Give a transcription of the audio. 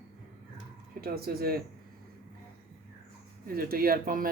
সেটা হচ্ছে যে এই যেটা এয়ার পাম্প।